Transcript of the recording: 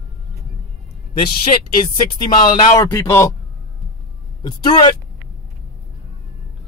This shit is 60 mile an hour, people. Let's do it.